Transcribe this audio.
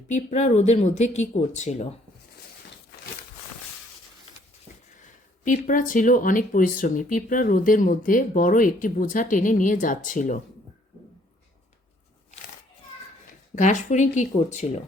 পিঁপড়া রোদের মধ্যে কি করছিল? পিঁপড়া ছিল অনেক পরিশ্রমী। পিঁপড়া রোদের মধ্যে বড় একটি বোঝা টেনে নিয়ে যাচ্ছিল। ঘাসফড়িং কি করছিল?